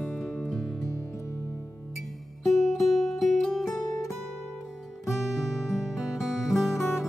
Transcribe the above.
(no speech)